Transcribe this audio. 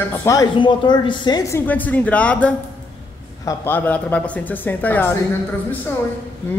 Rapaz, um motor de 150 cilindrada. Rapaz, vai dar trabalho pra 160 aí, tá aceitando transmissão, hein?